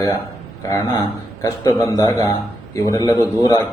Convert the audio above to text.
ಕಾರಣ ಕಷ್ಟ ಬಂದಾಗ ಇವರೆಲ್ಲರೂ ದೂರ.